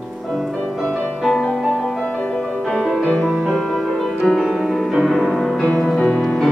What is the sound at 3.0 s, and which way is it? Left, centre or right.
Music, left.